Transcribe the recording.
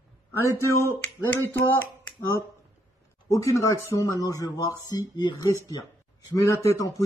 Allez Théo, réveille-toi. Hop. Aucune réaction, maintenant je vais voir s'il respire. Je mets la tête en position.